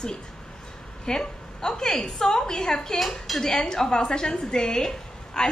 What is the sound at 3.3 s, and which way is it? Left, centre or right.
Speech, centre.